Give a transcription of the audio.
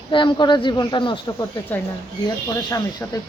প্রেম করে জীবনটা নষ্ট করতে চাই না, বিয়ের পরে স্বামীর সাথে।